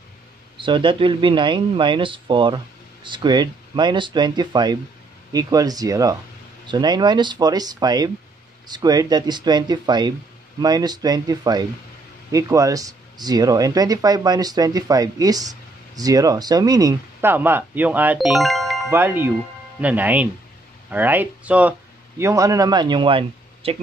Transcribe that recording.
So that will be 9 minus 4 squared minus 25 equals 0. So 9 minus 4 is 5 squared, that is 25 minus 25 equals 0. And 25 minus 25 is 0. So meaning, tama yung ating value na 9. Alright? So, yung ano naman, yung 1. Check.